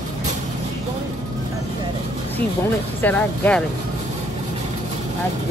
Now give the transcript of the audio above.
She want it, I got it. She want it. She said, I got it. I